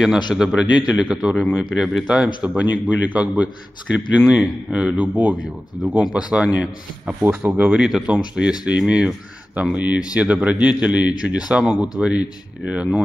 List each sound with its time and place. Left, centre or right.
0.3 s a man's voice: centre